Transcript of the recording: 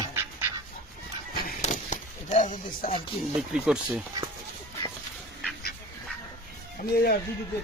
বিক্রি করছে।